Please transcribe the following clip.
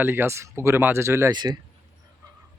গাছ পুকুরের মাঝে চলে আইছে।